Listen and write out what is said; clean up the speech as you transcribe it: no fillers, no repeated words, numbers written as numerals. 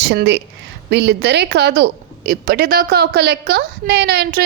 వీళ్ళిద్దరే కాదు, ఇప్పటిదాకా ఒక లెక్క, నేను ఎంట్రీ.